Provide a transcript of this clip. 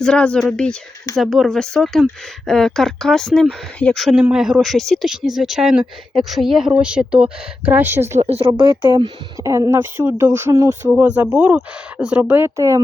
Зразу робіть забор високим, каркасним. Якщо немає грошей, сіточний, звичайно. Якщо є гроші, то краще зробити на всю довжину свого забору, зробити.